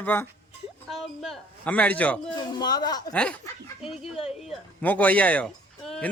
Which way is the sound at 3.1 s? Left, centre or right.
Centre.